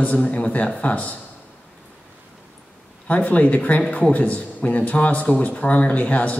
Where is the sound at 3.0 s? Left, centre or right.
Left.